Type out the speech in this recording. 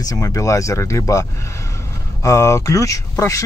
Иммобилайзер, либо ключ прошит.